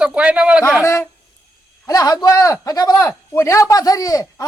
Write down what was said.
તો કોઈ ન વળગે. તાણે અલે હગો હગા પેલા ઓઢ્યા પાછળ.